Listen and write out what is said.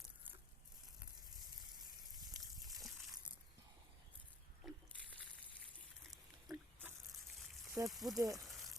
Це буде.